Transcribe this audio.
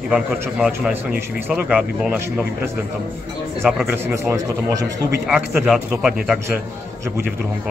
Ivan Korčok mal čo najsilnejší výsledok a aby bol našim novým prezidentom. Za Progresívne Slovensko to môžem slúbiť, ak teda to dopadne tak, že bude v druhom kole.